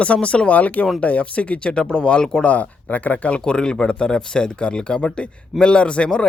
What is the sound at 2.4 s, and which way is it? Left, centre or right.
Speech, left.